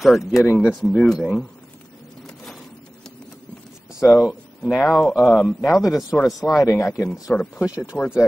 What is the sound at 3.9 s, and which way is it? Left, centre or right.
Speech, left.